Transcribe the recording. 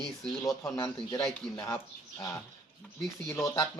ซื้อรถเท่านั้นถึงจะได้กินนะครับ บิ๊กซีโลตัส